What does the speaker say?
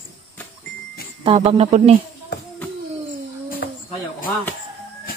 Tabang na pud ni. Sayaw ko ha.